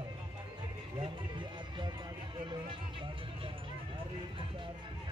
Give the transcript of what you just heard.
Yang diadakan oleh panitia Hari Besar.